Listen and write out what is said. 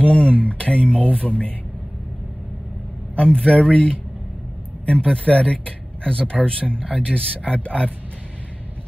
Gloom came over me. I'm very empathetic as a person. I've